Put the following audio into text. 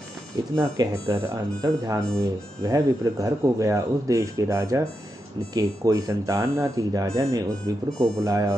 इतना कहकर अंतर्ध्यान हुए। वह विप्र घर को गया। उस देश के राजा के कोई संतान न थी। राजा ने उस विप्र को बुलाया।